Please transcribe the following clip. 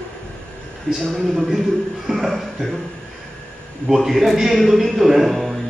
Tadi siapa yang nutup pintu? Gua kira dia yang nutup pintu kan. Oh.